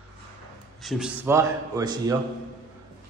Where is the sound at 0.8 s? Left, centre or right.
Centre.